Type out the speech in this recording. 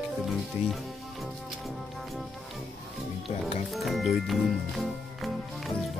Aqui também tem. Vem pra cá ficar doido, né, mano? As